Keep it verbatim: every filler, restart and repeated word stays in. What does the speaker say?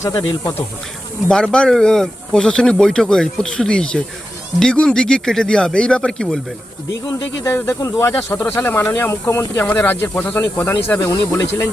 সাথে রেলপথও হোক। বারবার আহ, প্রশাসনিক বৈঠক হয়েছে, প্রতিশ্রুতি দিয়েছে দ্বিগুণ দিঘি কেটে দেওয়া হবে, এই ব্যাপারে কি বলবেন? দ্বিগুণ দেখি দেখুন, দু হাজার সতেরো সালে মাননীয় মুখ্যমন্ত্রী আমাদের রাজ্যের প্রশাসনিক প্রধান হিসাবে উনি বলেছিলেন।